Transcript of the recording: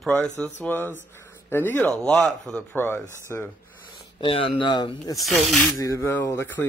Price this was. And you get a lot for the price too. And it's so easy to be able to clean.